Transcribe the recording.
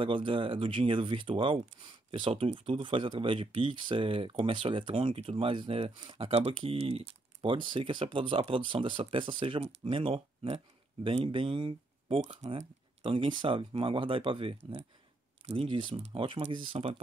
Agora do dinheiro virtual, o pessoal tudo faz através de Pix, comércio eletrônico e tudo mais, né? Acaba que pode ser que a produção dessa peça seja menor, né? Bem, bem pouca, né? Então ninguém sabe, vamos aguardar aí para ver, né? Lindíssima, ótima aquisição.